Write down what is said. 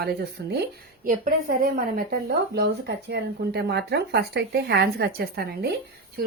Knowledge వస్తుంది. ఎప్పుడైనా సరే మన మెథడ్లో బ్లౌజ్ కట్ చేయాలనుకుంటే మాత్రం ఫస్ట్ అయితే హ్యాండ్స్ కట్ చేస్తానండి.